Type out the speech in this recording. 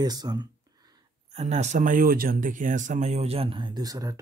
ना समायोजन, देखिए यहाँ समायोजन है दूसरा।